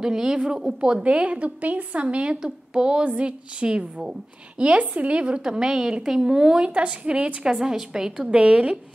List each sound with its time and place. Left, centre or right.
0.0 s a woman's voice: centre
7.4 s a woman's voice: centre